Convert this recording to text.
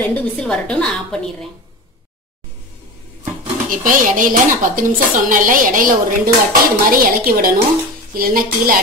2 whistle வரட்டும், நான் of பண்ணிடுறேன். இப்போ இடையில நான் 10 நிமிஷம் சொன்னேன்ல, இடையில ஒரு 2 வாட்டி இது மாதிரி இலக்கி விடணும். இல்லைன்னா கீழே.